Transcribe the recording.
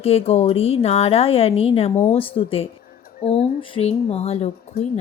Gauri Narayani নমোস্তুতে। Om shreem Mahalakshmi.